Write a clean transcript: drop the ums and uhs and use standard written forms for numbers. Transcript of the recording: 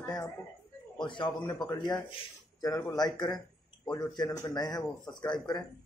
हैं आपको। और सांप हमने पकड़ लिया है। चैनल को लाइक करें और जो चैनल पर नए हैं वो सब्सक्राइब करें।